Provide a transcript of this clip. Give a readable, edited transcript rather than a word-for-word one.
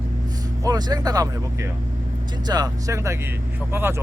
오늘 생닭 한번 해볼게요. 진짜 생닭이 효과가 좋.